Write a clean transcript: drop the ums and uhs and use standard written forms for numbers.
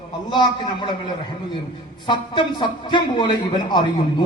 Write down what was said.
അള്ളാഹ്ക്ക് നമ്മളെ മേലെ റഹ്മ തരും. സത്യം സത്യം പോലെ ഇവൻ അറിയുന്നു.